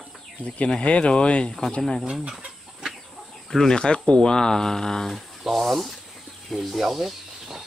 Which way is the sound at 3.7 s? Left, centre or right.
Left.